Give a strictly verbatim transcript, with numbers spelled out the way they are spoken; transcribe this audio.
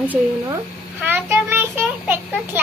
चाहिए ना? हाँ, तो मैं इसे पेट को।